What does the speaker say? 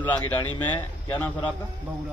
की ढाणी में क्या नाम सर आपका?